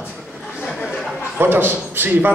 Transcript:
Chociaż przy Iwanie.